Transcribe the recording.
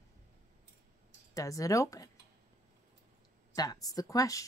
Does it open? That's the question.